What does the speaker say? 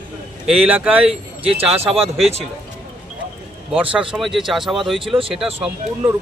এই এলাকায় যে চাষাবাদ হয়েছিল, বর্ষার সময় যে চাষাবাদ হয়েছিল, সেটা সম্পূর্ণরূপে।